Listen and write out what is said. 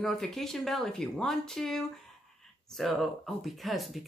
Notification bell if you want to. So, oh, because